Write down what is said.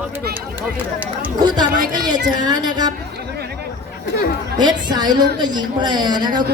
คู่ต่อไปก็อย่าช้านะครับ เพชรสายลุงกับหญิงแพรนะคะ